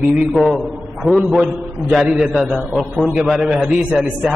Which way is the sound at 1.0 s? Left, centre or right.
Centre.